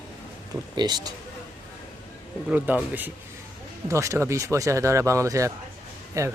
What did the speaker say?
Toothpaste, এগুলোর দাম বেশি, 10 টাকা 20 পয়সা দ্বারা বাংলাদেশে এক।